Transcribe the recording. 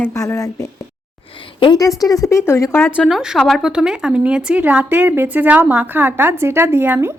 ভালো লাগবে। এই টেস্টি রেসিপি তৈরি করার জন্য সবার প্রথমে আমি নিয়েছি রাতের বেঁচে যাওয়া মাখা আটা, যেটা দিয়ে আমি